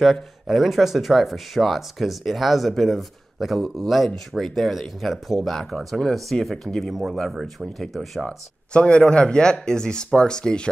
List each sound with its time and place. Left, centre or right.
0.0 s speech: centre
8.3 s speech: centre